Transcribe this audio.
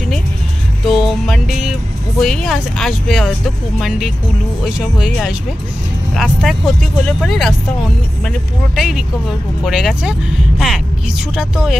নেই। তো মান্ডি হয়েই আসবে হয়তো, মান্ডি কুলু ওইসব হয়েই আসবে। রাস্তায় ক্ষতি হলে পরে রাস্তা মানে পুরোটাই রিকভার করে গেছে। হ্যাঁ, কিছুটা তো।